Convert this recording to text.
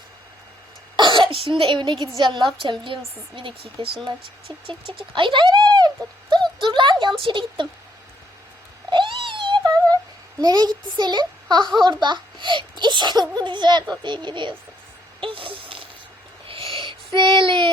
Şimdi evine gideceğim. Ne yapacağım biliyor musunuz? Bir dakika, şundan çık çık çık çık çık. Hayır hayır hayır. Dur dur dur lan, yanlış yere gittim. Ay, bana. Nereye gitti Selin? Ha, orada. İşte dışarıda diye giriyorsun. Selin.